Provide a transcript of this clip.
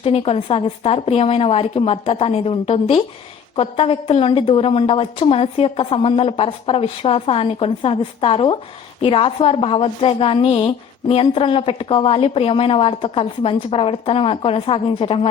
కొనసాగిస్తారు. ప్రియమైన వారికి మద్దతు అనేది ఉంటుంది. కొత్త వ్యక్తుల నుండి దూరం ఉండవచ్చు. మనసు యొక్క సంబంధాలు పరస్పర విశ్వాసాన్ని కొనసాగిస్తారు. ఈ రాశి వారి భావోద్వేగాన్ని నియంత్రణలో పెట్టుకోవాలి. ప్రియమైన వారితో కలిసి మంచి ప్రవర్తన కొనసాగించడం.